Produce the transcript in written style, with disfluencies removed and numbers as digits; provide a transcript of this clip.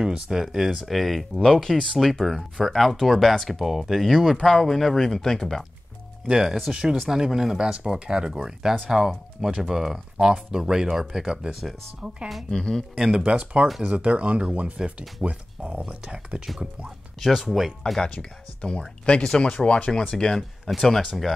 That is a low-key sleeper for outdoor basketball that you would probably never even think about. Yeah, it's a shoe that's not even in the basketball category. That's how much of a off-the-radar pickup this is. Okay. And the best part is that they're under 150 with all the tech that you could want. Just wait. I got you guys. Don't worry. Thank you so much for watching once again. Until next time, guys.